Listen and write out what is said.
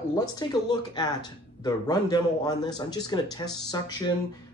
Let's take a look at the run demo on this. I'm just gonna test suction.